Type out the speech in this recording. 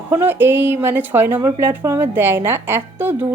কখনো এই মানে 6 নম্বর প্ল্যাটফর্মে দেয় না, এত দূর।